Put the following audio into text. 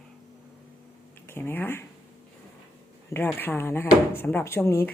โอเคไหมคะ ราคานะคะสำหรับช่วงนี้